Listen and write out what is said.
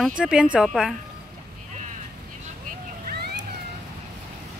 往这边走吧。